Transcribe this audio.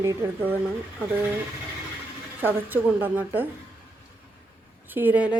വേണ്ടിയിട്ടെടുത്തതാണ്. അത് ചതച്ച് കൊണ്ടുവന്നിട്ട് ചീരയില.